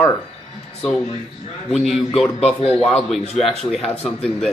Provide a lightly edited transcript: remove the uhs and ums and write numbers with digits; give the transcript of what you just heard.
So when you go to Buffalo Wild Wings, you actually have something that